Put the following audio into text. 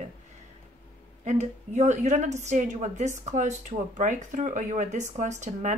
And you don't understand you are this close to a breakthrough, or you are this close to